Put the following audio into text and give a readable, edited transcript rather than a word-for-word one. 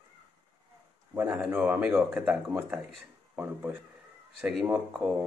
Buenas de nuevo, amigos, ¿qué tal? ¿Cómo estáis? Bueno, pues seguimos con